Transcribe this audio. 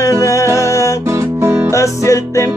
Hacia el templo.